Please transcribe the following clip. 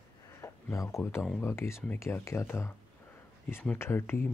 मैं आपको बताऊंगा कि इसमें क्या क्या था। इसमें 30।